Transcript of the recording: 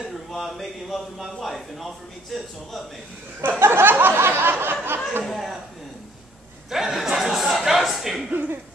Bedroom while I'm making love to my wife and offer me tips on lovemaking. It happened. That is disgusting.